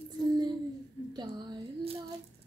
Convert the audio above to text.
Live, die, life.